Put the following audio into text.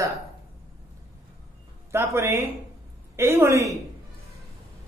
ତାପରେ ଏଇଭଳି।